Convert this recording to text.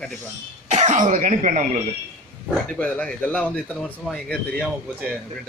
கண்டிப்பாக. அதோட கணிப்பு என்ன உங்களுக்கு? கண்டிப்பாக இதெல்லாம் வந்து இத்தனை வருஷமா எங்கே தெரியாமல் போச்சு அப்படின்ட்டு.